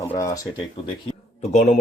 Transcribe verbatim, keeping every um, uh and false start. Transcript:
আমরা সেটা একটু দেখি। তো গ নম্বর।